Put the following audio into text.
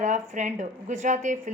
ફ્રેન્ડો ગુજરાતી.